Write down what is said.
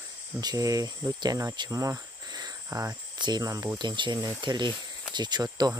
Ntshe lub caij no tsis muaj txiv mas npuv ces ntshe nws thiaj li tsis tshua tuaj.